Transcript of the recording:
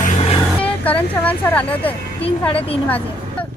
ते करण चव्हाण सर आले होते 3-3:30 वाजे.